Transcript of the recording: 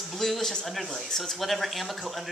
Blue is just underglaze, so it's whatever Amaco